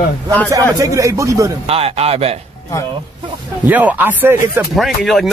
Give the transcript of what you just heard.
I'm gonna take you to A Boogie building. All right, bet. Yo, I said it's a prank, and you're like, no.